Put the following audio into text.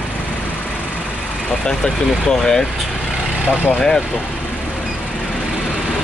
Aperta aqui no correto. Tá correto?